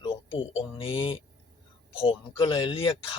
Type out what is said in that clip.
หลวงปู่องค์นี้ ผมก็เลยเรียก